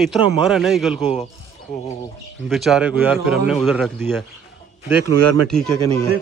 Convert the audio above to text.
इतना मारा ना ईगल को, ओहो बेचारे को यार, फिर हमने उधर रख दिया है। देख लो यार मैं ठीक है कि नहीं है।